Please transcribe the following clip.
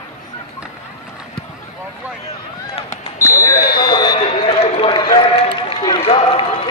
Sullivan with the extra point attempt is up.